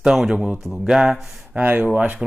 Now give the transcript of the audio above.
De algum outro lugar. Ah, eu acho que eu